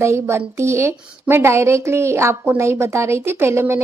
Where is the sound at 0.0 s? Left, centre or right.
Right.